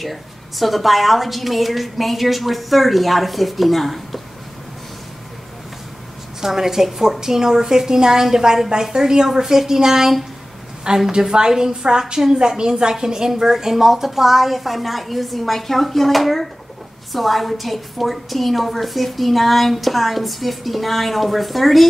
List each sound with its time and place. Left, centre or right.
0.0 s a woman's voice: centre
6.4 s a woman's voice: centre